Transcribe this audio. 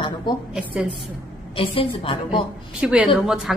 바르고 에센스. 에센스 바르고. 피부에 너무